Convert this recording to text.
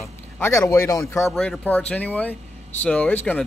I got to wait on carburetor parts anyway, so it's going to